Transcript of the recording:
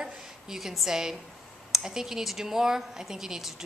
You can say, I think you need to do more, I think you need to do